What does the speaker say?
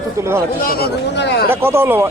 তুলে ধরার চেষ্টা করবো। এটা কত হলো?